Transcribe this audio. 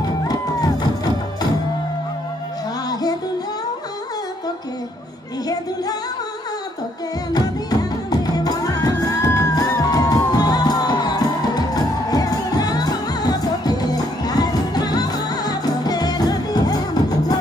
हे दुल्हा तोके, हे दुल्हा तोके नदिया में।